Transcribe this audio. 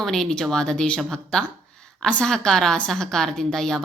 ಅವನೇ ನಿಜವಾದ ದೇಶಭಕ್ತ. ಅಸಹಕಾರ ಅಸಹಕಾರದಿಂದ ಯಾವ.